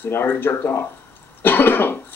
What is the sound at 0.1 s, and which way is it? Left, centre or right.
Speech, left.